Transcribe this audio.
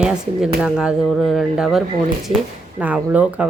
செஞ்சுருந்தாங்க. அது ஒரு 2 ஹவர் போணுச்சு. நான் அவ்வளோ.